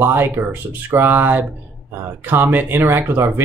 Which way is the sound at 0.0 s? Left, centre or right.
Right.